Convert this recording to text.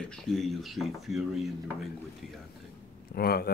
Next year you'll see Fury in the ring with Deontay. Wow.